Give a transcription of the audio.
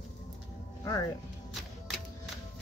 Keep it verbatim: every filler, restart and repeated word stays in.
All right.